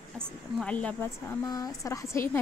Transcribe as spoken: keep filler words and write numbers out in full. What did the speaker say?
معلبات، اما صراحة هي.